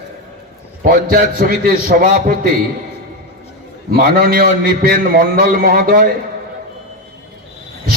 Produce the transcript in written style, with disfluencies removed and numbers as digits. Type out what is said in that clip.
পঞ্চায়েত সমিতির সভাপতি মাননীয় নৃপেন মণ্ডল মহোদয়।